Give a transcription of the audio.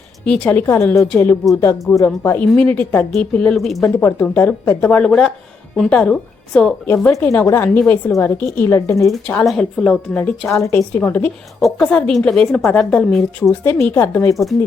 ఈ చలికాలంలో జలుబు, దగ్గు, రొంప, ఇమ్యూనిటీ తగ్గి పిల్లలు ఇబ్బంది పడుతుంటారు, పెద్దవాళ్ళు కూడా ఉంటారు. సో ఎవరికైనా కూడా అన్ని వయసుల వారికి ఈ లడ్డు అనేది చాలా హెల్ప్ఫుల్ అవుతుందండి. చాలా టేస్టీగా ఉంటుంది. ఒక్కసారి దీంట్లో వేసిన పదార్థాలు మీరు చూస్తే మీకు అర్థమైపోతుంది.